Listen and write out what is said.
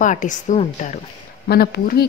పాటిస్తూ ఉంటారు. మన పూర్వీకులు.